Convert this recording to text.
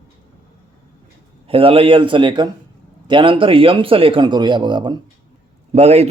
हे झालं यलचं लेखन. त्यानंतर यमचं लेखन करूया बघा आपण. बघा.